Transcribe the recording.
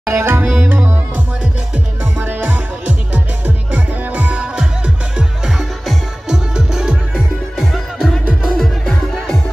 गावे वो।